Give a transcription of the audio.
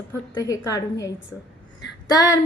फक्त हे काढून यायचं. तर.